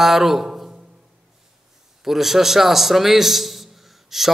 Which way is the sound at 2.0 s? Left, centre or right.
Centre.